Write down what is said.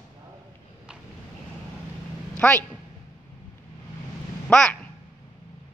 2 3.